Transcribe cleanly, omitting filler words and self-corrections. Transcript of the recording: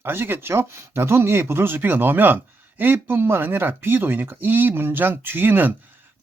아시겠죠? Not only A but also B가 나오면 A뿐만 아니라 B도이니까 이 문장 뒤에는